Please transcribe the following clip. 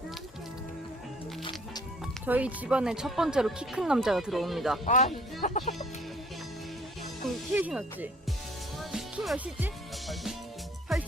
저희 집안에 첫 번째로 키 큰 남자가 들어옵니다. 아, 힐 신었지? 키 몇이지?